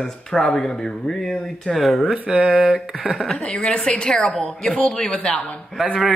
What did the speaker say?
It's probably gonna be really terrific. I thought you were gonna say terrible. You fooled me with that one. That's it for